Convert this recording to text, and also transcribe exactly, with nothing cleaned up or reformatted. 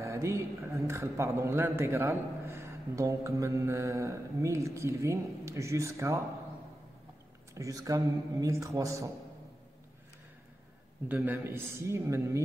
هادي ندخل, pardon, l'intégrale, donc من mille Kelvin jusqu'à jusqu'à mille trois cents. De même ici, من.